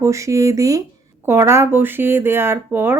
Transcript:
বসিয়ে দিই। কড়া বসিয়ে দেওয়ার পর।